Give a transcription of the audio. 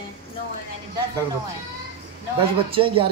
9 है, यानी 10 है, 9 है। 10 बच्चे हैं, 11।